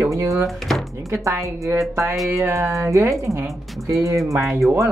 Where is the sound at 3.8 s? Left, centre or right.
Right.